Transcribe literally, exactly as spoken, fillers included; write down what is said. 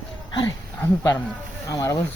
আরে আমি পারবো, আমার আবার।